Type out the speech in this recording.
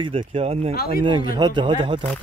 Gidelim ya annen hadi hadi hadi hadi.